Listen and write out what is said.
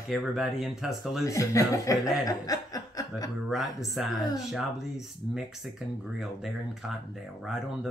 Everybody in Tuscaloosa knows where that is. But we're right beside Shabli's Mexican Grill there in Cottondale, right on the